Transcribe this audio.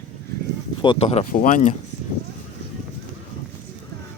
Фотографування.